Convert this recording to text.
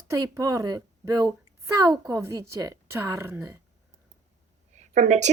Tej pory był całkowicie czarny. From the